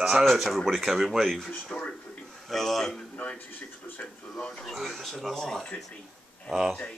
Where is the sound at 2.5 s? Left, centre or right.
Centre.